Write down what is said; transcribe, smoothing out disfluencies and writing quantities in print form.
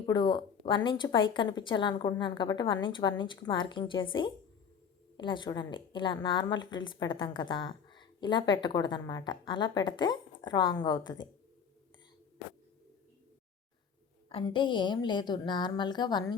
ఇప్పుడు 1 ఇంచు పైకి కనిపించాలనుకుంటున్నాను కాబట్టి 1 ఇంచ్ 1 ఇంచ్కి మార్కింగ్ చేసి ఇలా చూడండి, ఇలా నార్మల్ ఫ్రిల్స్ పెడతాం కదా, ఇలా పెట్టకూడదనమాట. అలా పెడితే రాంగ్ అవుతుంది. అంటే ఏం లేదు, నార్మల్గా 1.